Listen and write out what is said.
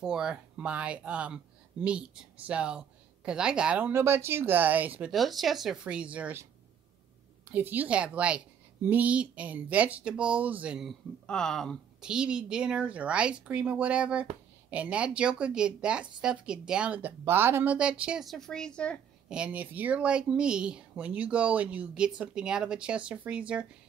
For my meat. So, because I don't know about you guys, but those chest of freezers, if you have like meat and vegetables and TV dinners or ice cream or whatever, and that joker get that stuff get down at the bottom of that chest of freezer. And if you're like me, when you go and you get something out of a chest of freezer,